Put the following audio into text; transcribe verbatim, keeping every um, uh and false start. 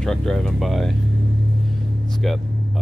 Truck driving by. It's got